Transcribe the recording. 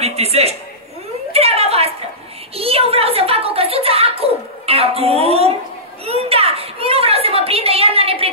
Plictisești. Treaba voastră. Eu vreau să fac o căsuță acum. Acum? Da, nu vreau să mă prindă iarna.